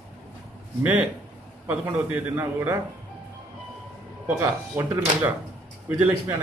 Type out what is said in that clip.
మే 11వ తేదీన కూడా ఒక ఒంటరి మహిళ విజయలక్ష్మి అనే.